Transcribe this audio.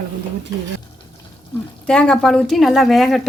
கொஞ்சம் ஊற்றி தேங்காய் பால் ஊற்றி நல்லா வேகட்டும்.